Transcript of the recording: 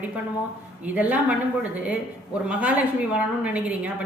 பண்ணுவோம். இதெல்லாம் பண்ணும் பொழுது ஒரு மகாலட்சுமி வரணும்னு நினைக்கிறீங்க. அப்போ.